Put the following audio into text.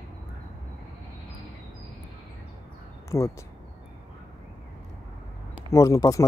Вот. Можно посмотреть.